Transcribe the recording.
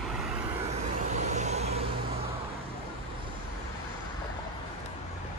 (no speech)